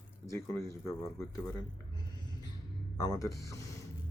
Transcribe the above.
যে কোনো জিনিস ব্যবহার করতে পারেন। আমাদের।